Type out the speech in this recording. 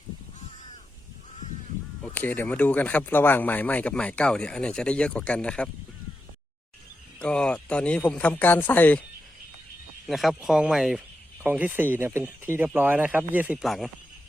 โอเค เดี๋ยวมาดูกันครับ ระหว่างหมายใหม่กับหมายเก่าเนี่ยอันไหนจะได้เยอะกว่ากันนะครับ ก็ตอนนี้ผมทำการใส่ นะครับคลองใหม่คลองที่4เนี่ยเป็นที่เรียบร้อยนะครับ20หลัง